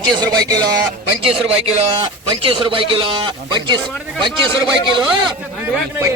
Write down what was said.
25 रुपये किलो, 25 रुपये किलो, 25 रुपये किलो, 25, 25 रुपये किलो.